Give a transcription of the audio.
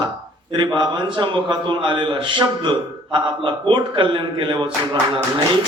तरी बाबांच्या मुखातून आलेला शब्द हा आपला कोट कल्याण केल्या वाचून राहणार नाही.